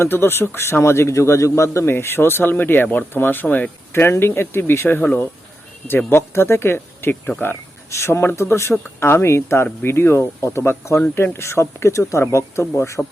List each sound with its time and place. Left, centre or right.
0.0 s a man's voice: left
3.4 s speech: left
3.9 s speech: left
6.1 s speech: left
7.9 s a man's voice: left